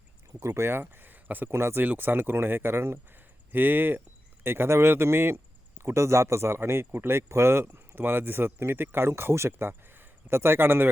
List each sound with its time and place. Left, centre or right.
0.3 s speech: right
1.5 s speech: right
1.8 s speech: right